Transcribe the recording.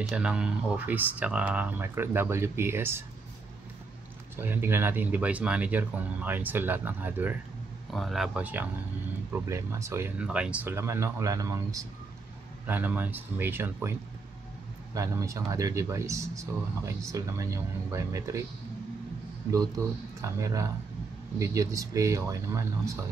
Siya ng Office tsaka Micro WPS. So ayan, tingnan natin yung device manager kung naka-install lahat ng hardware. Wala ba siyang problema. So ayan, naka-install naman, no? Wala namang exclamation point. Wala naman siyang other device. So naka-install naman yung biometric, Bluetooth, camera, video display, okay naman, no? So